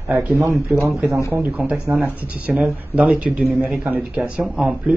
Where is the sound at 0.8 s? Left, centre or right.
Right.